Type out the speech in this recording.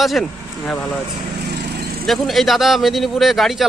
আছেন? হ্যাঁ, ভালো আছি। দেখুন, এই দাদা মেদিনীপুরে গাড়ি।